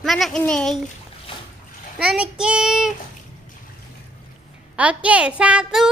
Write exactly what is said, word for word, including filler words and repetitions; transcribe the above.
Mana ini? Nanaknya. Oke, satu.